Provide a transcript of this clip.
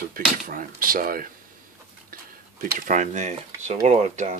A picture frame. So picture frame there. So what I've done.